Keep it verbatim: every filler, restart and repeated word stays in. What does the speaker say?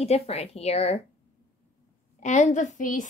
Different here. And the face.